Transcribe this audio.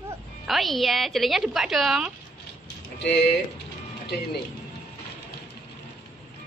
Oh iya, jelinya dibuka dong. Adik, adik ini.